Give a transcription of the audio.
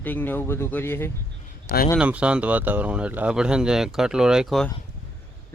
ને એવું બધું કરીએ છીએ. અહીં છે ને આમ શાંત વાતાવરણ, એટલે આપણે છે ને જ્યાં ખાટલો રાખ્યો હોય.